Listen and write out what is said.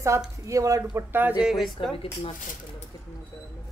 साथ ये वाला दुपट्टा आ जाएगा इसका। भी कितना अच्छा कलर, कितना प्यारा लग।